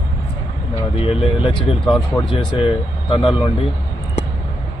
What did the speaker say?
అది ఎల్హెచ్డి ట్రాన్స్పోర్ట్ చేసే టన్నల్ నుండి.